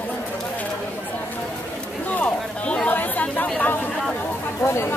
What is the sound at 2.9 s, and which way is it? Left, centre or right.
Chatter, left.